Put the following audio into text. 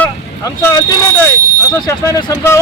आमचा अल्टिमेट आहे असं शासनाने समजावं.